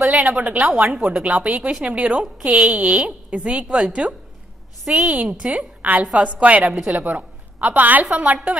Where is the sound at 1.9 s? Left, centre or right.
Right.